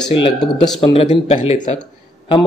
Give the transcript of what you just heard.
से लगभग 10-15 दिन पहले तक हम।